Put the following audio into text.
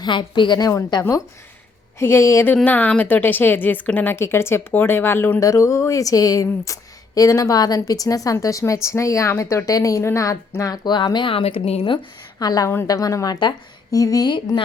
హ్యాపీగానే ఉంటాము. ఇక ఏది ఉన్నా ఆమెతోటే షేర్ చేసుకుంటే నాకు ఇక్కడ చెప్పుకోడే వాళ్ళు ఉండరు. ఏదైనా బాధ అనిపించినా సంతోషం వచ్చినా ఇక ఆమెతోటే నేను, నాకు ఆమె, ఆమెకు నేను అలా ఉంటాం అన్నమాట. ఇది.